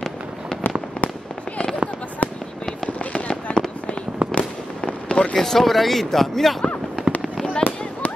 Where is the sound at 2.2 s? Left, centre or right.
Left.